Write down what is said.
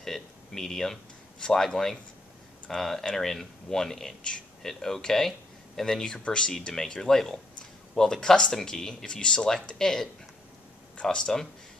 Hit medium, flag length, enter in 1 inch. Hit OK, and then you can proceed to make your label. Well, the custom key, if you select it, custom,